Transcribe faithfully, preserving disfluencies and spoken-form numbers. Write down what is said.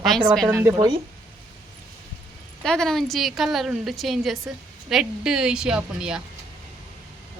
ಪಾತ್ರ ಪಾತ್ರ ಪೋಯಿ. ದಾದನ ಒಂಜಿ ಕಲರ್ ಉಂಡು changes, red issue ಆಪುಂಡಿಯಾ.